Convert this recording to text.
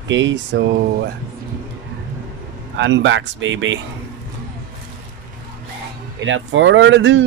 Okay, so unbox, baby. Without further ado,